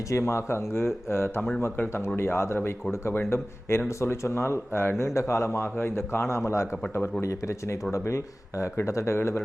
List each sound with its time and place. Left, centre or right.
0.1 s speech: left